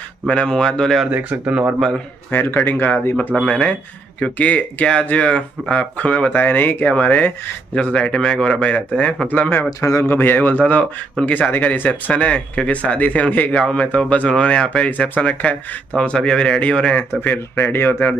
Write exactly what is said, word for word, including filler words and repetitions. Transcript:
मैंने मुँह हाथ धो लिया और देख सकते हो normal hair cutting करा दी मतलब मैंने, क्योंकि क्या आज आपको मैं बताया नहीं कि हमारे जो सोसाइटी में गौरव भाई रहते हैं, मतलब मैं बचपन से उनको भैया ही बोलता था, तो उनकी शादी का रिसेप्शन है, क्योंकि शादी थी उनके गांव में, तो बस उन्होंने यहाँ पे रिसेप्शन रखा है। तो हम सभी अभी रेडी हो रहे हैं, तो फिर रेडी होते हैं। और।